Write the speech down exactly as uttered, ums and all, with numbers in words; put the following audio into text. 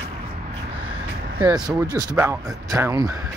Yeah, so we're just about at town.